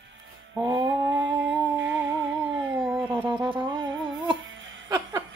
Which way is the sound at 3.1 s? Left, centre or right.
Centre.